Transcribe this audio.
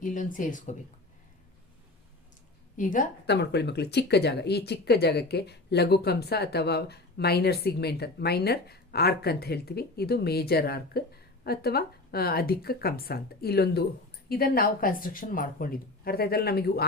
ಇಲ್ಲೊಂದು ಸೇರಿಸ್ಕೋಬೇಕು. ಈಗ ಅರ್ಥ ಮಾಡ್ಕೊಳ್ಳಿ ಮಕ್ಕಳು, ಚಿಕ್ಕ ಜಾಗ, ಈ ಚಿಕ್ಕ ಜಾಗಕ್ಕೆ ಲಘು ಕಂಸ ಅಥವಾ minor segment, minor arc ಅಂತ ಹೇಳ್ತೀವಿ. ಇದು ಮೇಜರ್ ಆರ್ಕ್ ಅಥವಾ ಅಧಿಕ ಕಂಸ ಅಂತ. ಇಲ್ಲೊಂದು ಇದನ್ನು ನಾವು ಕನ್ಸ್ಟ್ರಕ್ಷನ್ ಮಾಡ್ಕೊಂಡಿದ್ದು. ಅರ್ಥ ಆಯ್ತಲ್ಲ ನಮಗೆ?